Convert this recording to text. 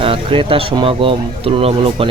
ক্রেতা সমাগম তুলনামূলক অনেক।